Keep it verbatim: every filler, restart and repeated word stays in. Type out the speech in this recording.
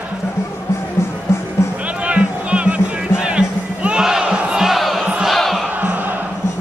Героям слава, тричі!